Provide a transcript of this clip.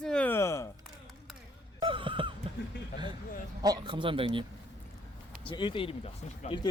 감사합니다, 형님. 지금 1대1입니다. 순식간에.